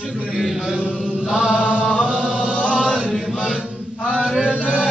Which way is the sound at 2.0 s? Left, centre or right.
Right.